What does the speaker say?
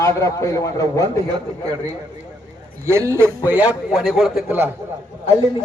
ಆದ್ರ ಪೈಲ್ವಾನ್ರ ಒಂದ್ ಹೇಳ್ತೀನಿ ಕೇಳ್ರಿ, ಎಲ್ಲಿ ಭಯ ಕೊನೆಗೊಳ್ತೈತಿಲ್ಲ ಅಲ್ಲಿ.